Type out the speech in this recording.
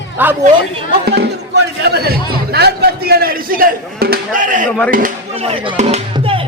பாபு, 30 கோடி தேவர்கள், 47 ரிஷிகள்.